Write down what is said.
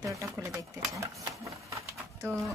ভেতরটা খুলে দেখতে চাই। তো।